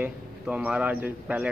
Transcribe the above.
तो हमारा जो पहले।